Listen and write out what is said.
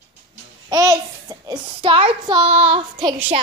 It starts off, take a shower.